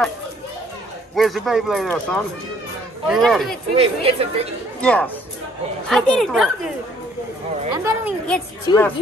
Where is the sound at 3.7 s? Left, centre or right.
Right.